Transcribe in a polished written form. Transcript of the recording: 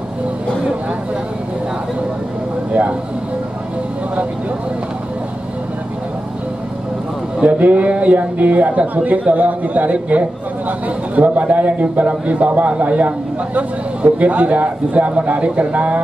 Ya. Jadi yang di atas bukit tolong ditarik ya. Sebab ada yang di bawah layang bukit tidak bisa menarik karena.